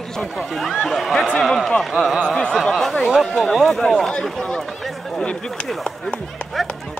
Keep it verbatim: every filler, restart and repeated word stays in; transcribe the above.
Regarde s'il monte pas. C'est pas pareil. Hop, hop, hop. Il est plus près là.